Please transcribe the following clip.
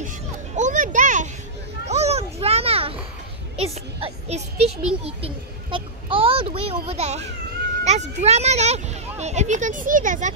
Over there, all of drama is fish being eaten. Like all the way over there. That's drama there. If you can see, there's